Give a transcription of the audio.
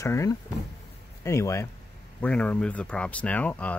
Turn. Anyway, we're going to remove the props now.